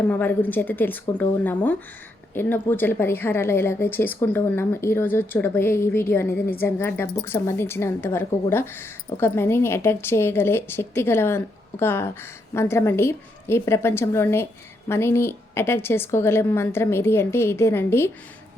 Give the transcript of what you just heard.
అమ్మవారి గురించి అయితే తెలుసుకుంటూ ఉన్నాము. ఎన్నో పూజలు పరిహారాలు ఎలాగే చేసుకుంటూ ఉన్నాము. ఈరోజు చూడబోయే ఈ వీడియో అనేది నిజంగా డబ్బుకు సంబంధించినంత వరకు కూడా ఒక మనీని అటాక్ చేయగలే శక్తి గల ఒక మంత్రం అండి. ఈ ప్రపంచంలోనే మనీని అటాక్ చేసుకోగల మంత్రం ఏది అంటే ఇదేనండి.